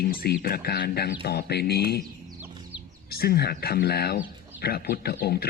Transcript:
งสี่ประการดังต่อไปนี้ ซึ่งหากทำแล้ว พระพุทธองค์